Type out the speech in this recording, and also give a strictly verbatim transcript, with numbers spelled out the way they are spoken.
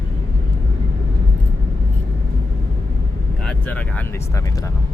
काच जरा घाण दिसता मित्रांनो.